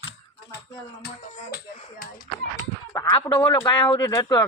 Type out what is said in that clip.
આમાં તેલનો મોટો કારીગર છે આ. આપણો ઓલો ગાયા સુધી હતો.